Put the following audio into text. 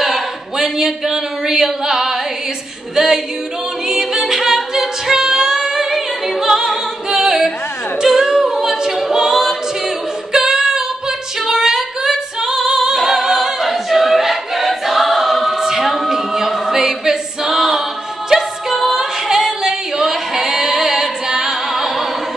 When you're gonna realize that you don't even have to try any longer. Do what you want to, girl, put your records on. Girl, put your records on. Tell me your favorite song. Just go ahead, lay your head down.